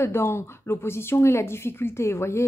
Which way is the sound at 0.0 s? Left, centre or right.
Left.